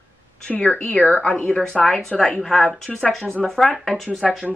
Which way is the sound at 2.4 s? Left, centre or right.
Centre.